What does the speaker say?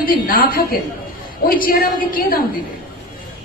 যদি না থাকেন, ওই চেয়ারে আমাকে কে দাম দিবে?